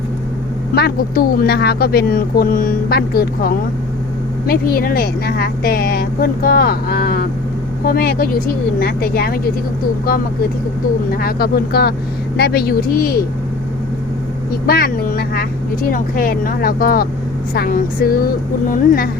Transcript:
บ้านกกตูมนะคะ ก็เป็นคนบ้านเกิดของ แม่พีนั่นแหละนะคะ แต่เพื่อนก็ พ่อแม่ก็อยู่ที่อื่นนะแต่ย้ายมาอยู่ที่กกตูมก็มาเกิดที่กกตูมนะคะ ก็เพื่อนก็ได้ไปอยู่ที่ อีกบ้านหนึ่งนะคะ อยู่ที่หนองแคนเนาะเราก็สั่งซื้ออุดหนุนนะ